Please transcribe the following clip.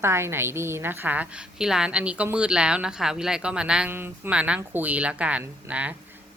ไตล์ไหนดีนะคะ ที่ร้านอันนี้ก็มืดแล้วนะคะ วิไลก็มานั่งคุยแล้วกันนะ